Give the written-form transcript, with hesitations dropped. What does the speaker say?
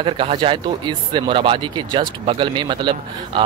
अगर कहा जाए तो इस मोराबादी के जस्ट बगल में, मतलब